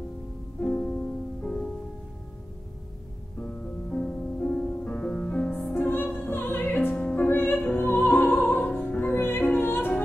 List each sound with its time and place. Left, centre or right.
0.6 s music: centre
3.9 s music: centre
5.8 s music: left